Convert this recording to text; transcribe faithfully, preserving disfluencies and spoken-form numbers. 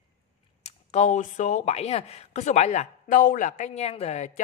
Câu số bảy ha. Câu số bảy là đâu là cái nhan đề.